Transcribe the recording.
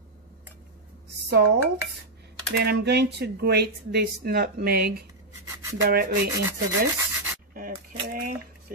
Salt. Then I'm going to grate this nutmeg directly into this. Okay, so